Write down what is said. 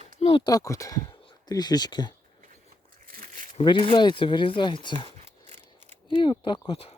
Ну, так от, трішечки. Вирізається, вирізається. І отак от.